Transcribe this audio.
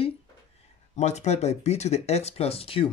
multiplied by b to the x plus q.